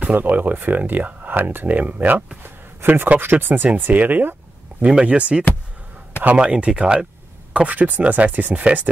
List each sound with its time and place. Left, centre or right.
0.0 s speech: right
2.4 s a sound: right
3.2 s speech: right
4.8 s speech: right
7.5 s speech: right